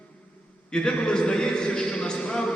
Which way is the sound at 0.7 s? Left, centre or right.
Left.